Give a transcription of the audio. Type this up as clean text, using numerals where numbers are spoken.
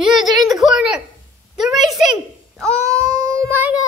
Yeah, they're in the corner. They're racing. Oh my